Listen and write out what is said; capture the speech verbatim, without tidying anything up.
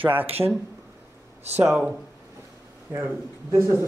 Extraction. So, you know, this is the